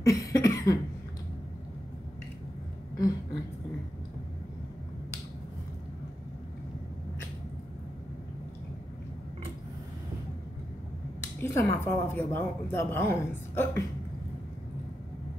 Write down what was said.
You talking about fall off your bone, the bones.